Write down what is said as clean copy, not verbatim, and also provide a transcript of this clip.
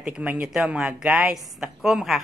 Tikman nyo to mga guys. Nako,